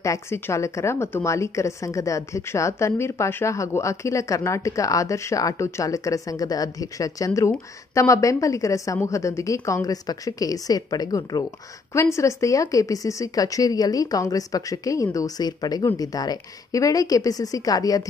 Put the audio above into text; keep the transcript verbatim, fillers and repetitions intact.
Taxi ಚಾಲಕರ ಮತ್ತು ಮಾಲೀಕರ ಸಂಘದ ಅಧ್ಯಕ್ಷ ತನ್ವೀರ್ ಪಾಷಾ ಹಾಗೂ ಅಖಿಲ ಕರ್ನಾಟಕ ಆದರ್ಶ ಆಟೋ ಚಾಲಕರ ಸಂಘದ ಅಧ್ಯಕ್ಷ ಚಂದ್ರು ತಮ್ಮ ಬೆಂಬಲಿಗರ ಸಮೂಹದೊಂದಿಗೆ ಕಾಂಗ್ರೆಸ್ ಪಕ್ಷಕ್ಕೆ ಸೇರ್ಪಡೆಗೊಂಡರು. ಕ್ವಿನ್ಸ್ ರಸ್ತೆಯ ಕೆಪಿಸಿಸಿ ಕಚೇರಿಯಲ್ಲಿ ಕಾಂಗ್ರೆಸ್ ಪಕ್ಷಕ್ಕೆ ಇಂದು ಸೇರ್ಪಡೆಗೊಂಡಿದ್ದಾರೆ. ಈ ವೇಳೆ ಕೆಪಿಸಿಸಿ ಕಾರ್ಯಾಧ್ಯಕ್ಷ.